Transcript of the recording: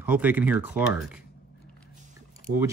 Hope they can hear Clark. What would